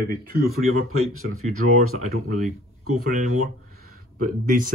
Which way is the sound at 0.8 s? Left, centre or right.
Right.